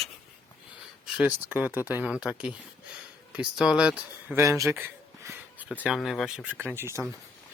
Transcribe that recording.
Wszystko. Tutaj mam taki pistolet, wężyk specjalny właśnie przykręcić tam.